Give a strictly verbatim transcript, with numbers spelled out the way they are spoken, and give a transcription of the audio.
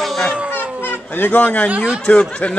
And you're going on YouTube tonight.